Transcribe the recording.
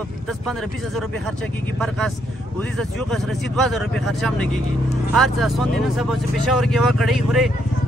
10 15 20 هزار روپۍ خرچه کېږي پر کس، و دې ځای یو کس رسي 2000 روپۍ خرچه هم نه کېږي. هر څه اسان دي. نن سبا چې پېښور کې یوه کړۍ خورې.